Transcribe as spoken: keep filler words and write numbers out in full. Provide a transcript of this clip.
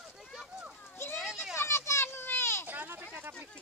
Και δεν θα το ξανακάνουμε. Κάνατε καταπληκτικά.